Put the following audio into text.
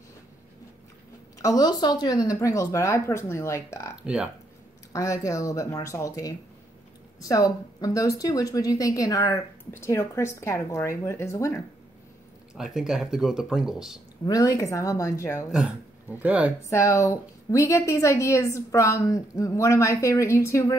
A little saltier than the Pringles, but I personally like that. Yeah. I like it a little bit more salty. So, of those two, which would you think in our potato crisp category is the winner? I think I have to go with the Pringles. Really? Because I'm a Munchos. Okay. So, we get these ideas from one of my favorite YouTubers.